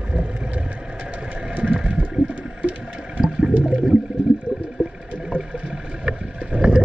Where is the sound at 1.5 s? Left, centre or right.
Right.